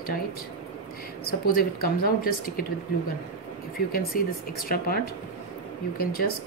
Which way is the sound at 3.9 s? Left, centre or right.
Left.